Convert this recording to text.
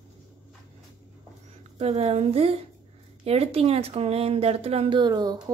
இப்போ இதை வந்து எடுத்தீங்கன்னு வச்சுக்கோங்களேன், இந்த இடத்துல வந்து ஒரு